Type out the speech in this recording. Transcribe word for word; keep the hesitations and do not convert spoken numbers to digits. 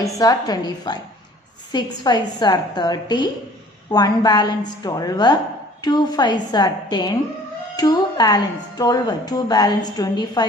Are twenty-five, six fives are thirty, one balance twelve, two fives are ten, two balance twelve, two balance twenty-five.